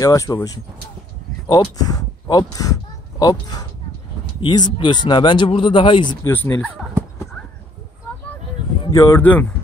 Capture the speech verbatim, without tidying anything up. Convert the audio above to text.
Yavaş babacığım. Hop, hop, hop. İyi zıplıyorsun ha. Bence burada daha iyi zıplıyorsun Elif. Gördüm.